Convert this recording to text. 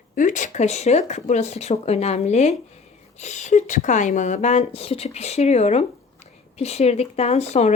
3 kaşık, burası çok önemli, süt kaymağı. Ben sütü pişiriyorum. Pişirdikten sonra